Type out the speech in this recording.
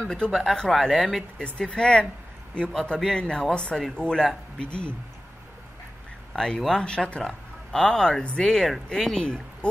بتبقى اخره علامة استفهام، يبقى طبيعي ان هوصل الأولى بدي. أيوه شاطرة. Are there any.